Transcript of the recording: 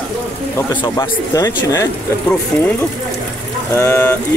Então, pessoal, bastante, né? É profundo. E